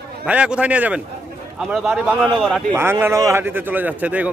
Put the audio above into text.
ভাইয়া কোথায় নিয়ে যাবেন? আমরা বাড়ি বাংলানগর হাটি। বাংলানগর হাটিতে চলে যাচ্ছে। দেখুন।